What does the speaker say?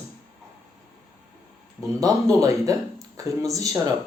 Bundan dolayı da kırmızı şarap.